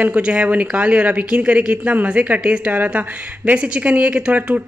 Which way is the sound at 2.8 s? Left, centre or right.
Right.